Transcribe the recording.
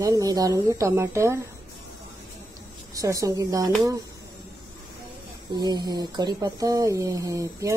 मैं डालूंगी टमाटर, सरसों की दाना, ये है कड़ी पत्ता, ये है प्याज।